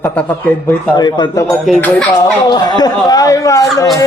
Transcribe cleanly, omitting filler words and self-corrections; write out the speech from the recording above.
Patapat kay Boy Tapang. Ay, pantapat kay Boy Tapang. 500!